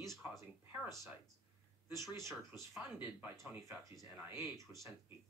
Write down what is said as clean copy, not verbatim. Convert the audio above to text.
Disease-causing parasites. This research was funded by Tony Fauci's NIH, which sent a